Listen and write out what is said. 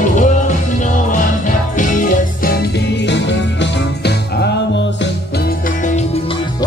World to know I'm happy as can be. I was afraid that maybe you